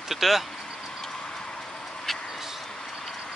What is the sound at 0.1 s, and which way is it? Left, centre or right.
Speech, centre.